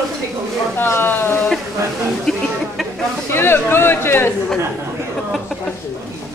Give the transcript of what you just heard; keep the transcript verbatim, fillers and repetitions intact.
Oh, you look gorgeous.